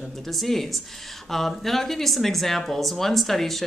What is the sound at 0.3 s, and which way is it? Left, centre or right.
Speech, centre.